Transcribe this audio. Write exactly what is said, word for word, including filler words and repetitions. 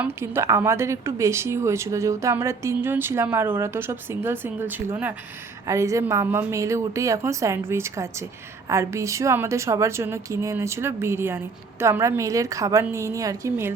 কিন্তু আমাদের একটু বেশি হয়েছিল, যেহেতু আমরা তিনজন ছিলাম আর ওরা তো সব সিঙ্গেল সিঙ্গেল ছিল না। আর এই যে মাম্মা মেলে উঠেই এখন স্যান্ডউইচ খাচ্ছে, আর বিশু আমাদের সবার জন্য কিনে এনেছিল বিরিয়ানি। তো আমরা মেলের খাবার নিইনি আর কি, মেল।